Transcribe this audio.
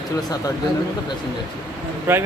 ছিল 7-8 জনের মতো প্যাসেঞ্জার ছিল। প্রাইভেট।